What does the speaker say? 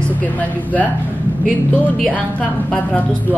Sukirman juga itu di angka 420.